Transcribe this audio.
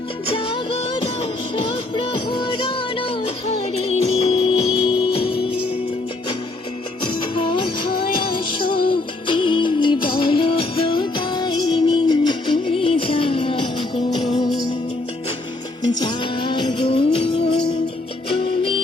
জাগো দশ প্রহরণ ধারিণী, অভয়া শক্তি বল প্রদায়িনী, তুমি জাগো জাগো তুমি।